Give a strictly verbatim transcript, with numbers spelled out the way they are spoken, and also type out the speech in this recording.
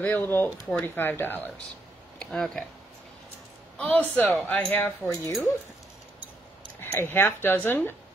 Available, forty-five dollars. Okay. Also, I have for you a half dozen.